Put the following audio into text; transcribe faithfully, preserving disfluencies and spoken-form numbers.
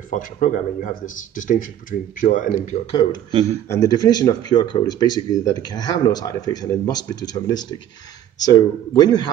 Functional programming, you have this distinction between pure and impure code. Mm-hmm. And the definition of pure code is basically that it can have no side effects and it must be deterministic. So when you have